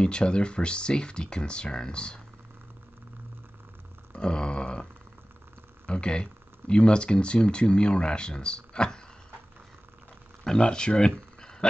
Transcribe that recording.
Each other for safety concerns. Okay. You must consume 2 meal rations. I'm not sure.